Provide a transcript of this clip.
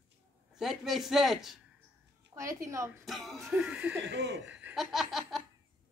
7 vezes 7. 49. Errou.